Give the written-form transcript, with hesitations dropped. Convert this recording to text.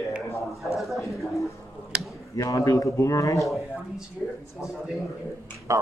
Yondu with a boomerang.